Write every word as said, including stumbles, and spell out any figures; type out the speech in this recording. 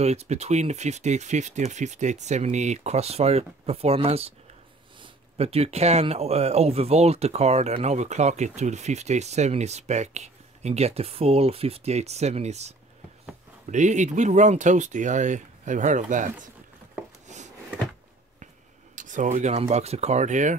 So it's between the fifty-eight fifty and fifty-eight seventy Crossfire performance. But you can uh, overvolt the card and overclock it to the fifty-eight seventy spec and get the full fifty-eight seventies. But it, it will run toasty, I, I've heard of that. So we're gonna unbox the card here.